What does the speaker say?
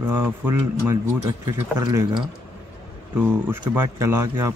Full मजबूत अच्छे से कर लेगा तो उसके बाद चला के आप।